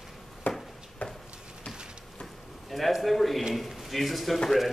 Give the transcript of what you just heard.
And as they were eating, Jesus took bread.